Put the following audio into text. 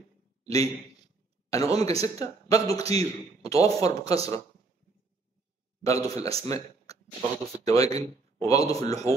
ليه؟ أنا اوميجا 6 باخده كتير، متوفر بكثرة، باخده في الأسماك وباخده في الدواجن وباخده في اللحوم.